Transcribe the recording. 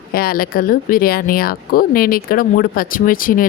యాలకులు, బిర్యానీ ఆకు. నేను ఇక్కడ 3 పచ్చిమిర్చిని.